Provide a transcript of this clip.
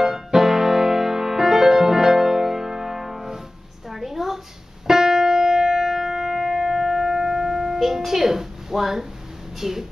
Starting note in 2, 1, 2.